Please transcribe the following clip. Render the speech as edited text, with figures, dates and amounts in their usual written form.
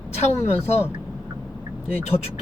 참으면서 저축도.